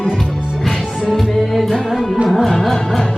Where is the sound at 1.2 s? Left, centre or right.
Centre.